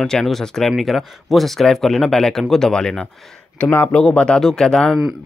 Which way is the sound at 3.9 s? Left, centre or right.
Left.